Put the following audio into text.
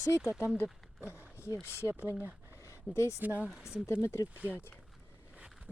Шийка там, де є щеплення, десь на сантиметрів 5.